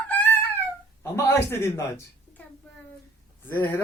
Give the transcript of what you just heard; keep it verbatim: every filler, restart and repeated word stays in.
Ama aç dediğinde aç. Tamam. Zehra.